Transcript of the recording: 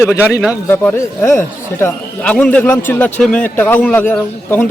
জানি না ব্যাপারে, হ্যাঁ, সেটা আগুন দেখলাম, চিল্লাচ্ছে মেয়ে, একটা আগুন লাগে, আর তখন।